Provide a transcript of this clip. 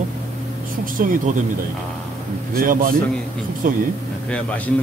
숙성이 더 됩니다. 이게. 그래야만이 숙성이. 그래야 맛있는.